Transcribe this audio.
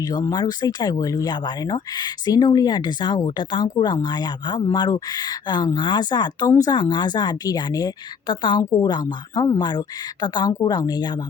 ပြီးတော့မမတို့စိတ်ကြိုက်ဝယ်လို့ရပါတယ်နော်ဈေးနှုန်းလေးကတစားကို19500ပါ။မမတို့5စ3စ5စပြည့်တာနဲ့19000ပါနော်မမတို့19000နဲ့ရပါ။